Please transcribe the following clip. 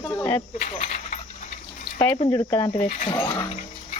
పైపుని చూడు దాంట్లో వేసుకో.